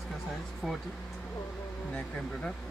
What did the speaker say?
इसका size 40, neck embroider.